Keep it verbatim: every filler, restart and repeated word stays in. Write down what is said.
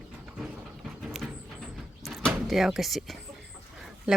เดี๋ยวก็สิ